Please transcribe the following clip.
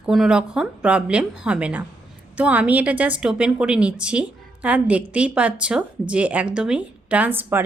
কোনো রকম প্রবলেম হবে না। তো আমি এটা জাস্ট ওপেন করে নিচ্ছি, আর দেখতেই পাচ্ছ যে একদমই ট্রান্সপারেন্ট।